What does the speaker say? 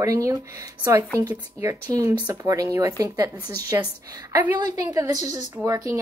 You. So I think it's your team supporting you. I think that this is just, I really think that this is just working.